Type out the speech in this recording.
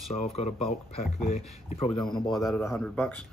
So I've got a bulk pack there. You probably don't want to buy that at 100 bucks.